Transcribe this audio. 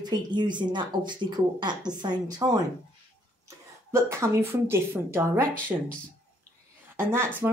Repeat using that obstacle at the same time, but coming from different directions. And that's one